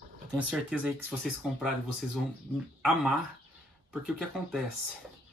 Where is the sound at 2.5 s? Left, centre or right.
Centre.